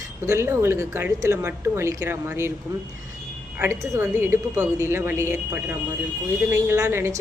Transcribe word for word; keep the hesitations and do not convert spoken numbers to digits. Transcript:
முதல்ல உங்களுக்கு கழுத்தில் மட்டும் வலிக்கிற மாதிரி இருக்கும். அடுத்தது வந்து இடுப்பு பகுதியில் வலி ஏற்படுற மாதிரி இருக்கும். இது நீங்களாக நினச்சி.